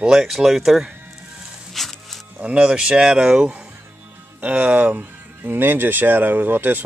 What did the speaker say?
Lex Luthor. Another Shadow. Ninja Shadow is what this